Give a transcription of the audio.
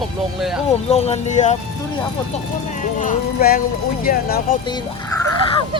ผมลงเลยอ่ะ พวกผมลงทันทีครับ ดูดิครับฝนตกโคตรแรง โอ้โหรุนแรงอุ้ยเหี้ยน้ำเข้าตีน